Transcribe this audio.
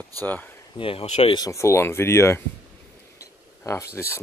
But yeah, I'll show you some full-on video after this.